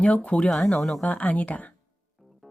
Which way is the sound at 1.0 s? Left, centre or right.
Left.